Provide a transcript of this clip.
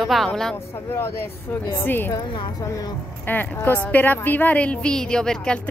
Paola? Apposta, però adesso che sì. Ho il naso almeno. Per avvivare il video, perché altrimenti.